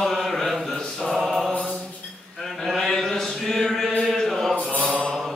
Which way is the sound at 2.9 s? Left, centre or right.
Centre.